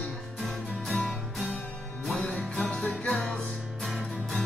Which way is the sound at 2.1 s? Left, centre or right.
Left.